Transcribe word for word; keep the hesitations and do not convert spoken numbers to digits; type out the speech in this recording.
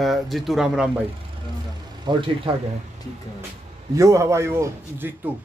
जीतू राम राम भाई, और ठीक ठाक है? ठीक है। यो है भाई वो जीतू।